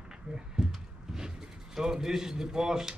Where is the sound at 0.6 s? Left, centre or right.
Centre.